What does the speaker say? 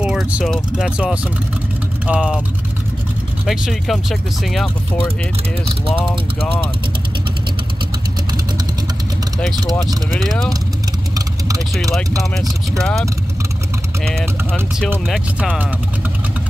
Forward, so that's awesome. Make sure you come check this thing out before it is long gone. Thanks for watching the video. Make sure you like, comment, subscribe, and until next time.